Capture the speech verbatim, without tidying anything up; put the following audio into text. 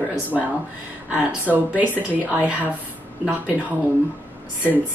As well. And so basically I have not been home since.